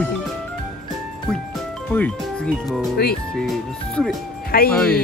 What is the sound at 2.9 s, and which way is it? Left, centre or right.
Speech, left.